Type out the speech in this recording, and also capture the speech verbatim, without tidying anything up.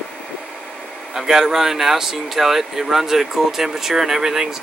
I've got it running now, so you can tell it. It runs at a cool temperature and everything's